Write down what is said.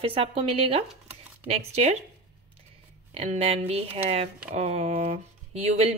Office आपको मिलेगा next year. And then we have you will.